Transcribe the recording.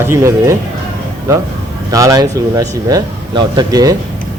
ရှိမယ်ဆိုရင်နော်ဓာလိုင်းဆိုလိုနာရှိမယ်နောက်တကင်။